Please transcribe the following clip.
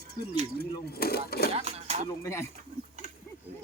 ขึ้นดิไม่ลง จะลงได้ไง